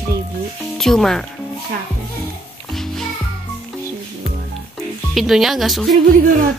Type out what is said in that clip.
1000. Cuma 100. 1200. Pintunya agak susah. 1300.